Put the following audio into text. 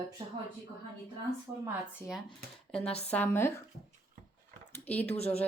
Przechodzi, kochani, transformację nas samych i dużo rzeczy.